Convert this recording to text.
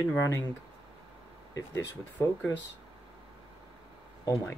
Been running, if this would focus, oh my